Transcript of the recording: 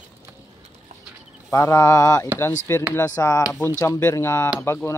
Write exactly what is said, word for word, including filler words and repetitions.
Para i-transfer nila sa bone chamber nga bago na.